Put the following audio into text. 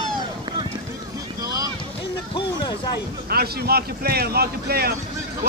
In the corner, Zane. Archie, mark your player, mark your player.